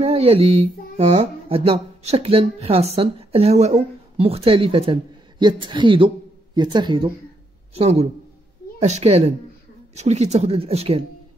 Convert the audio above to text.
ما يلي. عندنا شكلا خاصا، الهواء مختلفة، يتخذ شنو نقولوا؟ أشكالا. شكون اللي كيتاخذ الأشكال؟